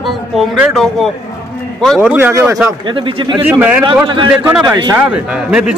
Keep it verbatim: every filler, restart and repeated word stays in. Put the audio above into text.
Comrade होगो। और भी आगे भाई साहब। ये तो बीजेपी के मेन पोस्ट देखो ना भाई साहब, मैं।